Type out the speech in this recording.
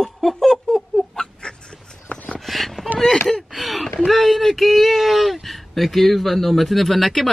Ngai nakeye, nakei vanda matine va nake.